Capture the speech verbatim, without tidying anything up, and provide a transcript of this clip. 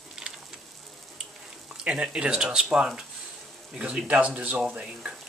And it, it is transparent because it doesn't dissolve the ink.